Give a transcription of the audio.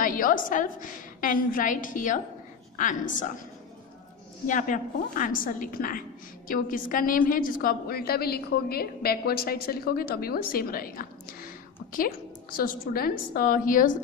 By yourself and write here answer. यहाँ पे आपको आंसर लिखना है कि वो किसका नेम है, जिसको आप उल्टा भी लिखोगे, बैकवर्ड साइड से लिखोगे तो भी वो सेम रहेगा। Okay, so students, here.